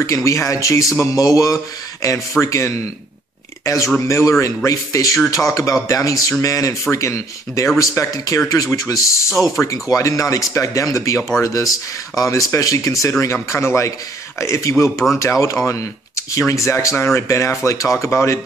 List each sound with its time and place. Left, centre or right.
0.0 s speech: left
8.5 s speech: left